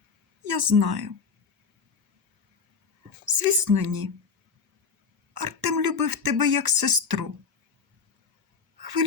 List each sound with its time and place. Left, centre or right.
0.6 s speech: right
3.2 s speech: right
5.4 s speech: right
8.8 s a sound: right